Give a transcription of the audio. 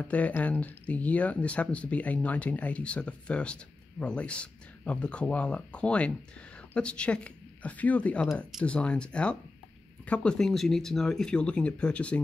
There, and the year, and this happens to be a 1980, so the first release of the Koala coin. Let's check a few of the other designs out. A couple of things you need to know if you're looking at purchasing.